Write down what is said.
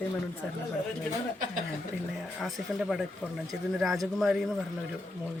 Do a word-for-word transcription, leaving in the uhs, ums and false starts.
മേനോൻ സാറിന്റെ പടത്തിലുണ്ട്. പിന്നെ ആസിഫിന്റെ പടം ഇപ്പോൾ ഒരെണ്ണം ചെയ്തു. പിന്നെ രാജകുമാരി എന്ന് പറഞ്ഞൊരു മൂവി.